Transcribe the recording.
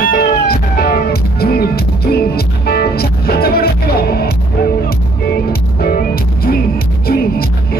ହାତ ବଢ଼େଇବ।